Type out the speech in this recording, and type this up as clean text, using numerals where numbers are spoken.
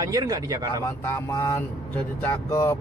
Banjir nggak di Jakarta? Taman-taman jadi cakep.